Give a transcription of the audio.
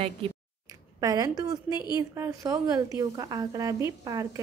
की, परंतु उसने इस बार 100 गलतियों का आंकड़ा भी पार कर।